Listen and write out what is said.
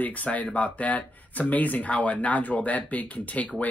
Excited about that. It's amazing how a nodule that big can take away.